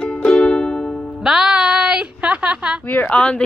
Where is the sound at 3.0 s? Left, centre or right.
Left.